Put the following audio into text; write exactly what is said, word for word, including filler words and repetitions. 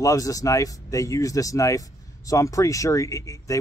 Loves this knife. They use this knife. So I'm pretty sure they